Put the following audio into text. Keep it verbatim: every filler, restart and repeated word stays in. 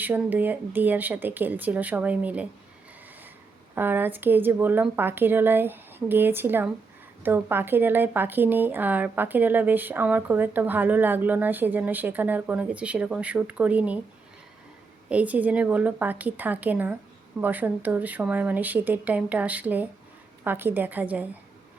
ভীষণ দিয়ার সাথে খেলছিল সবাই মিলে। আর আজকে এই যে বললাম পাখিরালয় গিয়েছিলাম, তো পাখিরালয় পাখি নেই, আর পাখিরালয় বেশ আমার খুব একটা ভালো লাগলো না, সেজন্য সেখানে আর কোনো কিছু সেরকম শ্যুট করিনি। এই সিজনে বললো পাখি থাকে না, বসন্তর সময় মানে শীতের টাইমটা আসলে পাখি দেখা যায়।